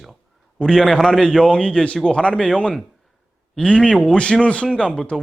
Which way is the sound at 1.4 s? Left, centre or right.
Left.